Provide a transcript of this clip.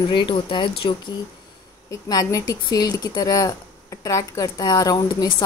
Generate होता है जो कि एक मैग्नेटिक फील्ड की तरह अट्रैक्ट करता है अराउंड में।